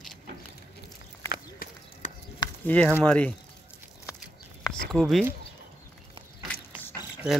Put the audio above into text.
ये हमारी स्कूबी।